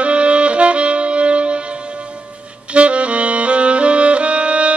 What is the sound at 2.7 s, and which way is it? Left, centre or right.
Saxophone, right.